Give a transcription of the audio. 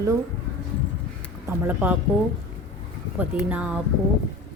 తమలపాకు, పుదీనా ఆకు.